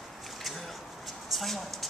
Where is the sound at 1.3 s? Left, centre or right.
Centre.